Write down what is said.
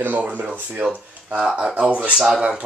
Hit him over the middle of the field, over the sideline.